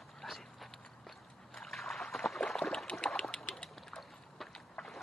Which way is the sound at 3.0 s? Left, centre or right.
Left.